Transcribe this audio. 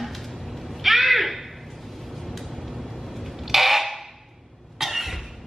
(no speech)